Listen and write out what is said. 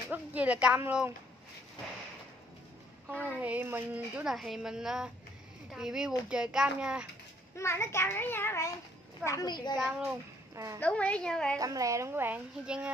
Rất chi là cam luôn. Hôm nay thì mình chủ đề thì mình review bầu trời cam nha. Mà nó cam đó nha các bạn. Cam cực kỳ cam luôn. À, đúng rồi nha các bạn. Cam lè luôn các bạn.